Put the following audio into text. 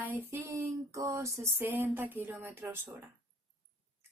65, 60 kilómetros hora.